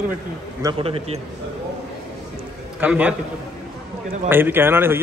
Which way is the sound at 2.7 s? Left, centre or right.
Centre.